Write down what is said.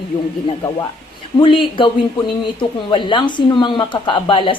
Iyong ginagawa. Muli, gawin po ninyo ito kung walang sinumang makakaabala.